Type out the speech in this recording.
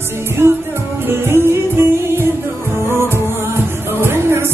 So you don't believe me, no. When I